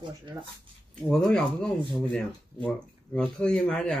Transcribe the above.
果实了。我都咬不动，说不定。我特意买点。